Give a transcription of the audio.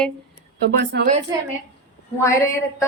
તો બસ હવે છે ને હું આયરે આયરે.